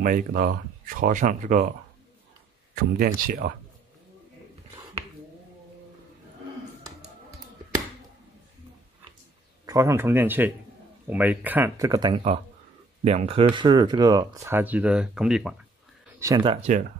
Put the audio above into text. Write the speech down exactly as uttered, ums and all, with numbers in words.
我们给它插上这个充电器啊。插上充电器，我们看这个灯啊，两颗是这个残疾的功率管，现在就。